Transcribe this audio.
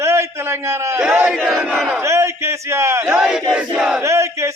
Jai Telangana, Jai Telangana, Jai KCR, Jai KCR, Jai KCR.